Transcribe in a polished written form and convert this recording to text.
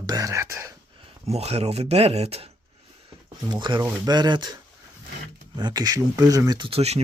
Beret. Moherowy beret. Moherowy beret. Jakieś lumpy, że mnie tu coś nie.